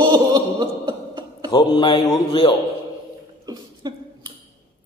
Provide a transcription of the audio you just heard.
Hôm nay uống rượu.